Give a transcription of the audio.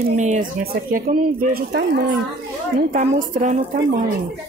Mesmo, essa aqui é que eu não vejo o tamanho. Não tá mostrando o tamanho.